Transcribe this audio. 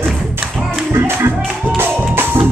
Are you yet praise the Lord?